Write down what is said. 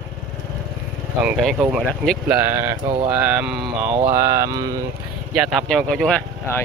Còn cái khu mà đắt nhất là khu mộ gia tộc nha cô chú ha. Rồi.